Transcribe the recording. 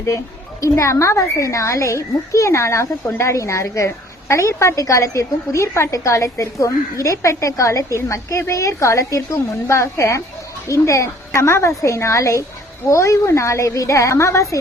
இந்த அமாவாசை நாளை முக்கிய நாளாக கொண்டாடினார்கள். பழைய ஏற்பாட்டு காலத்திற்கும் புதிய ஏற்பாட்டு காலத்திற்கும் இடைப்பட்ட காலத்தில் மக்கபேயர் காலத்திற்கும் முன்பாக இந்த அமாவாசை நாளை ஓய்வு நாளை விட அமாவாசை